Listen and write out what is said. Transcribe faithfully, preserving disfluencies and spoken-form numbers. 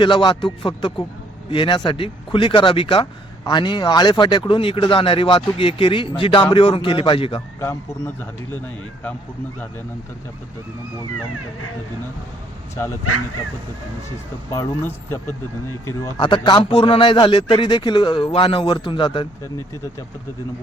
वाहतूक फक्त खूप येण्यासाठी खुली करावी का आणि आळेफाट्याकडून इकडे जाणारी वाहतूक एकेरी जी डांबरीवरून केली पाहिजे का? काम पूर्ण झालेलं नाही. काम पूर्ण झाल्यानंतर त्या पद्धतीनं बोर्ड लावून, त्या पद्धतीनं चालकांनी त्या पद्धतीनं शिस्त पाळूनच त्या पद्धतीनं एकेरी वाहतूक. आता काम पूर्ण नाही झाले तरी देखील वाहनं वरतून जातात. त्यांनी तिथं त्या पद्धतीनं.